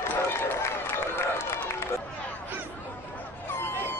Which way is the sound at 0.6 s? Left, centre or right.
Left.